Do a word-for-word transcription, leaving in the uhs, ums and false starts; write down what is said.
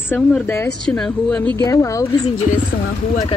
Nordeste na Rua Miguel Alves em direção à Rua.